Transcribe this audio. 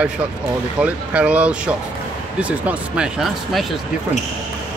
Shots, or they call it parallel shots. This is not smash, huh? Smash is different.